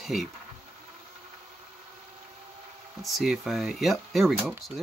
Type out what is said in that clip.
Tape. Let's see if I, yep, there we go. So